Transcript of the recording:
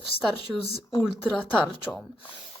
W starciu z ultra tarczą.